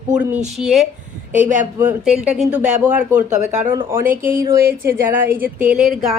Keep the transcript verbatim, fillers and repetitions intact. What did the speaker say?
কর্পূর মিশিয়ে এই তেলটা কিন্তু ব্যবহার করতে হবে, কারণ অনেকেই রয়েছে যারা এই যে তেলের গায়ে।